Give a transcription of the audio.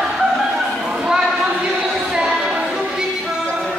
Faut agrandir le cercle, tout petit peu.